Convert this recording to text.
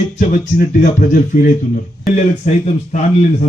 వచ్చినట్టుగా ప్రజలు ఫీల్ అవుతున్నారు. ఎమ్మెల్యేలకు సైతం స్థానం లేని.